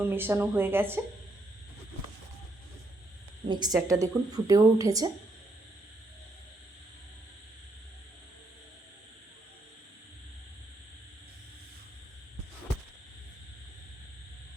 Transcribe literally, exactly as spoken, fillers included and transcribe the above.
মেশানো হয়ে গেছে। মিক্সচারটা দেখুন ফুটেও উঠেছে।